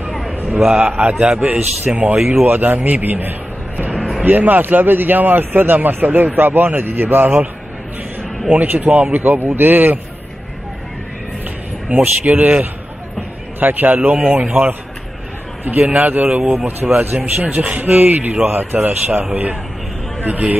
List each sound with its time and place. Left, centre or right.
0.7 s a man's voice: right
2.4 s speech: right
8.5 s speech: right
12.2 s speech: right
14.5 s a man's voice: right
20.2 s a man's voice: right